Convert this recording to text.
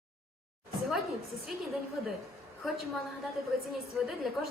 Сьогодні Всесвітній день води. Хочемо нагадати про цінність води для кожного.